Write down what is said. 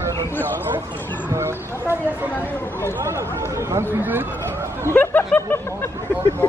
Pflanzenbild.